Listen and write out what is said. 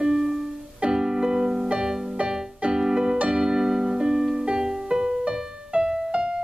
(no speech)